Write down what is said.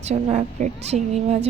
জন্য এক প্লেট চিংড়ি মাছ।